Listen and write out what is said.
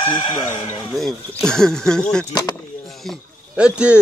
Ethi.